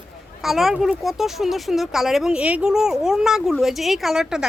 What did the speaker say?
কালারগুলো কত সুন্দর সুন্দর কালার, এবং এগুলোর ওড়নাগুলো, এই যে এই কালারটা।